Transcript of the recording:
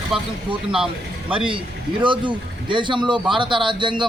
పోతున్నాం. మరి ఈరోజు దేశంలో భారత రాజ్యాంగం.